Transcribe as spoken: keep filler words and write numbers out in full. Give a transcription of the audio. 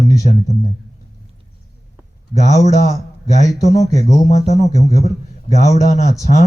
નિશાની તમને. ગાવડા, ગાય તો નો કે, ગૌ માતા નો કે, હું ખબર, ગાવડાના છાણ.